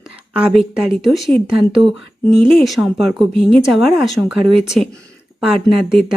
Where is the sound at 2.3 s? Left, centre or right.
Centre.